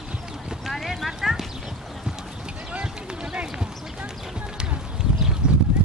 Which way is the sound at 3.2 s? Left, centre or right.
Right.